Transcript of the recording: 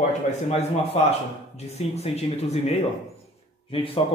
Corte vai ser mais uma faixa de 5,5 cm, ó. A gente só